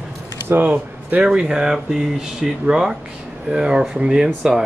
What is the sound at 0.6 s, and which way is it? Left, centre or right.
Speech, right.